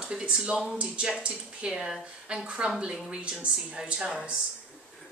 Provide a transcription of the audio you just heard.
With its long dejected pier and crumbling Regency hotels.